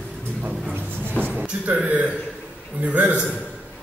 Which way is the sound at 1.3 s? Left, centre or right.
Right.